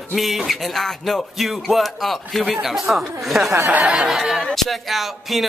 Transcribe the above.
Me and I know you what up. Here we go. Check out Peanut.